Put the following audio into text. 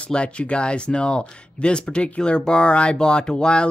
Let you guys know. This particular bar I bought a while